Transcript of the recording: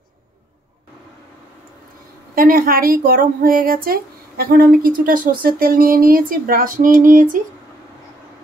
এখানে হাঁড়ি গরম হয়ে গেছে। এখন আমি কিছুটা সর্ষের তেল নিয়ে নিয়েছি, ব্রাশ নিয়ে নিয়েছি।